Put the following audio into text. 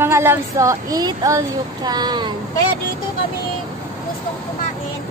Mga loves, so eat all you can. Kaya dito kami gustong kumain.